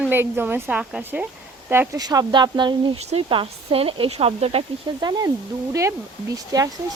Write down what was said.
মেঘ জমেছে আকাশে। তো একটা শব্দ আপনারা নিশ্চয়ই পাচ্ছেন, এই শব্দটা কিসের জানেন? দূরে বৃষ্টি আসে।